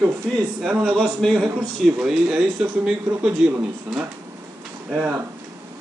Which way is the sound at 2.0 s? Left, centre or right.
Centre.